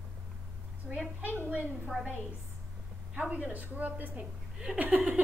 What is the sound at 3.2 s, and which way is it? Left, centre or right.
A woman's voice, right.